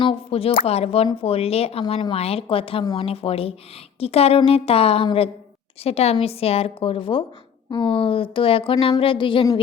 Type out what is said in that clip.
পুজো পার্বণ পড়লে আমার মায়ের কথা মনে পড়ে, কী কারণে তা আমরা সেটা আমি শেয়ার করব। তো এখন আমরা দুজন।